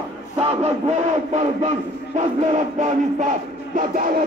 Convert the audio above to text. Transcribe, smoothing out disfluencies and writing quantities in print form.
دا غزوه فرزند فضل رباني صاحب د دعوت.